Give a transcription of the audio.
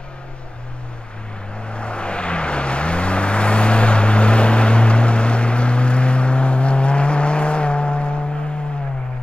(no speech)